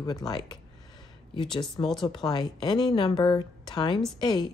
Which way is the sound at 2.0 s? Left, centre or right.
Centre.